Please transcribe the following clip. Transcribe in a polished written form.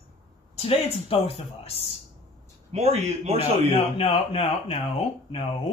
Today it's both of us. More so you. No.